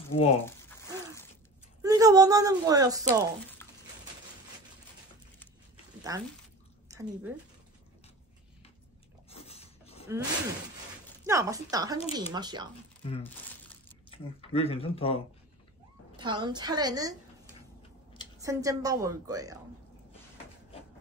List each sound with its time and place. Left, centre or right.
0.2 s a sound: centre
1.8 s speech: centre
3.6 s a sound: centre
6.1 s speech: centre
9.3 s a sound: centre
11.2 s speech: centre
13.0 s speech: centre
16.2 s speech: centre
18.4 s speech: centre